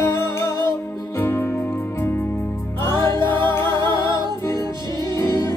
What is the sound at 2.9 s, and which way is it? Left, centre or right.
Music, right.